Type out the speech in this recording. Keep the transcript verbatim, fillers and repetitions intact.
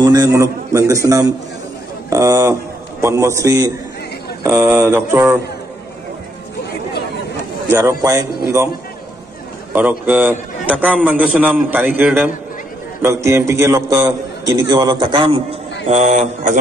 Ngoluk ménggésunam Padma Shri Doctor Jarok Payeng migom, odokké takam ménggésunam tani kídídém, odok T M P K lokké kini kébang lok takam ajon.